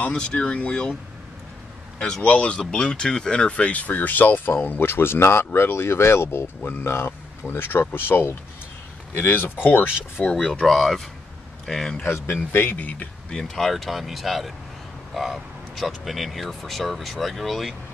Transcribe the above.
On the steering wheel, as well as the Bluetooth interface for your cell phone, which was not readily available when this truck was sold. It is, of course, four-wheel drive and has been babied the entire time he's had it. The truck's been in here for service regularly.